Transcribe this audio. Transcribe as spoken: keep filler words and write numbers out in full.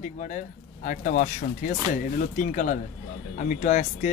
বার্ডের আরেকটা ভার্সন, ঠিক আছে? এটা হলো তিন কালারের। আমি একটু আজকে।